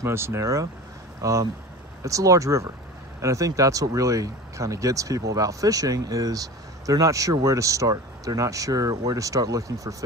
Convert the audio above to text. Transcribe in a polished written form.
Most narrow. It's a large river. And I think that's what really kind of gets people about fishing is they're not sure where to start. They're not sure where to start looking for fish.